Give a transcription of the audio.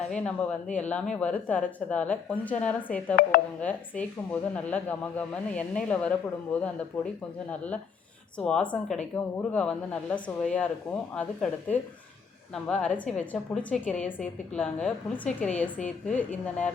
நம்ம வந்து எல்லாமே வறுத்து அரைச்சதால் கொஞ்ச நேரம் சேர்த்தா போதுங்க. சேர்க்கும் போது நல்லா கமகமன்னு எண்ணெயில் வரப்படும் போது அந்த பொடி கொஞ்சம் நல்லா சுவாசம் கிடைக்கும். ஊறுகாய் வந்து நல்லா சுவையாக இருக்கும். அதுக்கடுத்து நம்ம அரைச்சி வச்ச புளிச்சக்கீரையை சேர்த்துக்கலாங்க. புளிச்சக்கீரையை சேர்த்து இந்த நேரத்தில்.